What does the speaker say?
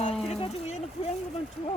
그래가지고 얘는 고양이만 좋아.